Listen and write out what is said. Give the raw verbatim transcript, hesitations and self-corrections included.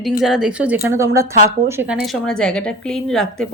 যারা দেখছো, যেখানে তোমরা থাকো সেখানে তোমরা জায়গাটা ক্লিন রাখতে।